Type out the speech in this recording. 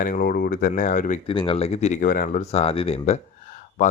കാര്യങ്ങളോടുകൂടി തന്നെ ആ ഒരു വ്യക്തി നിങ്ങളിലേക്ക് തിരികെ വരാനുള്ളൊരു സാധ്യതയുണ്ട്. അപ്പോൾ